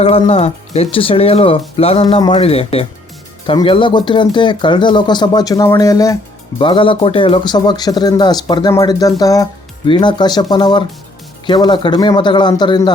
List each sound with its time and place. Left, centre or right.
0.0 s speech: left